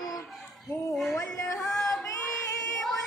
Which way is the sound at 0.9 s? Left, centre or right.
Centre.